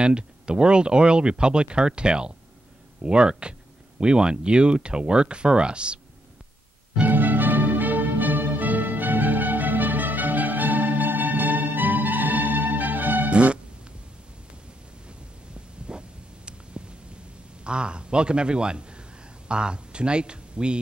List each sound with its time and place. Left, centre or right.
0.0 s speech: right
7.1 s music: right
13.3 s music: right
15.9 s a sound: right
17.6 s a man's voice: right